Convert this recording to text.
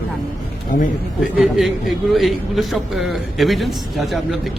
আমি এইগুলো সব এভিডেন্স যা যা আমরা দেখলাম।